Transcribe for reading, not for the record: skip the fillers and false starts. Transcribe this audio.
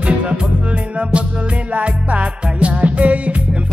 It's a hustling and bustling like backyard. Hey, them.